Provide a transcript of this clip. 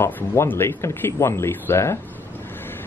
Apart from one leaf, going to keep one leaf there.